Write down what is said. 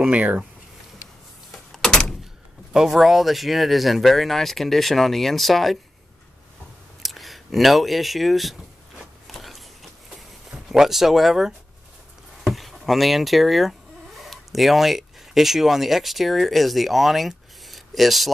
Mirror. Overall, this unit is in very nice condition on the inside. No issues whatsoever on the interior. The only issue on the exterior is the awning is